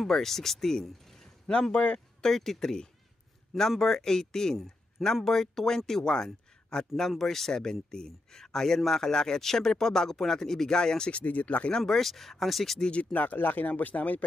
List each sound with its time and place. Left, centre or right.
0.0 s speech: centre
1.5 s speech: left
2.2 s speech: centre
11.2 s speech: left
11.8 s speech: centre
13.1 s speech: left